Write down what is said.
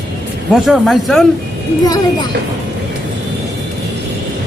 বসো, মাই সন।